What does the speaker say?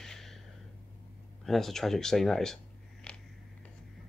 And that's a tragic scene, that is.